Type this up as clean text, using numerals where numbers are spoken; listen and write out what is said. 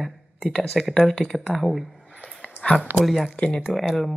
Tidak sekedar diketahui. Hakul yakin itu ilmu.